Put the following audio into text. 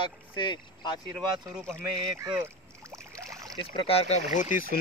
से आशीर्वाद स्वरूप हमें एक इस प्रकार का बहुत ही सुंदर।